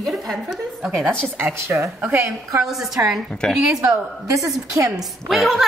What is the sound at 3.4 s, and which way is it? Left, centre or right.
Speech, centre.